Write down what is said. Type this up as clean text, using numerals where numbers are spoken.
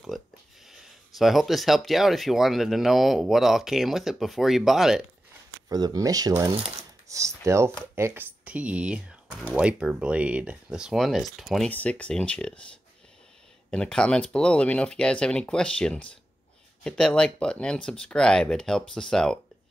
So I hope this helped you out if you wanted to know what all came with it before you bought it. For the Michelin StealthXT wiper blade. This one is 26 inches. In the comments below, let me know if you guys have any questions. Hit that like button and subscribe. It helps us out.